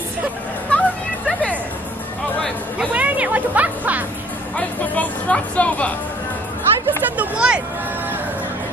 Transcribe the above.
How have you done it? Oh wait. You're wearing it like a backpack. I just put both straps over. I've just done the one.